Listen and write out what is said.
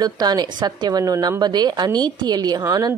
ಸತ್ಯವನ್ನು ನಂಬದೆ ಅನೀತಿಯಲ್ಲಿ ಆನಂದ.